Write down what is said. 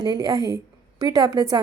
आहे. पीठ आपलं.